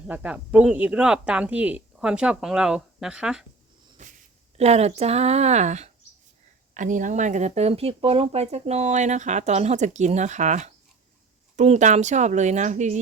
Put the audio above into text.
แล้วก็ปรุงอีกรอบตามที่ความชอบของเรานะคะ แล้วล่ะจ้า อันนี้หลังบ้านก็จะเติมพริกป่นลงไปจักหน่อยนะคะ ตอนเราจะกินนะคะ ปรุงตามชอบเลยนะพี่